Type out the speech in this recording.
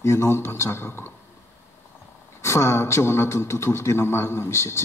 Ianao no Mpanjakako. Fa tsy ao anatin'ny tontolo tena marina misy antsika.